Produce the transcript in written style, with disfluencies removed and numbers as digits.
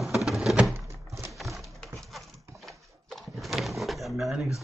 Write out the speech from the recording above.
Wir haben ja einiges.